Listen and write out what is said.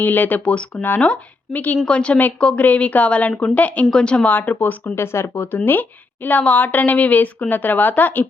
నీళ్ళు అయితే పోసుకున్నాను. మీకు ఇంకొంచెం ఎక్కువ గ్రేవీ కావాలనుకుంటే ఇంకొంచెం వాటర్ పోసుకుంటే సరిపోతుంది. ఇలా వాటర్ అనేవి వేసుకున్న తర్వాత.